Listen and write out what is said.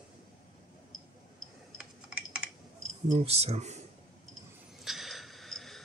Ну, все.